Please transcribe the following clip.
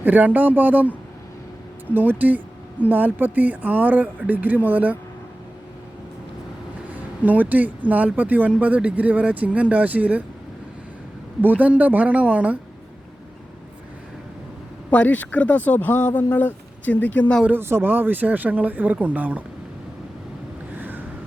രണ്ടാം പാദം 146 ഡിഗ്രി മുതൽ 149 ഡിഗ്രി വരെ ചിങ്ങൻ രാശിയിൽ ബുധന്റെ ഭരണമാണ്. പരിഷ്കൃത സ്വഭാവങ്ങൾ ചിന്തിക്കുന്ന ഒരു സ്വഭാവവിശേഷങ്ങൾ ഇവർക്കുണ്ടാവണം.